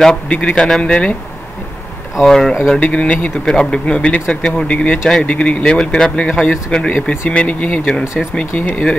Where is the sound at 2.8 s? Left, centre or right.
Centre.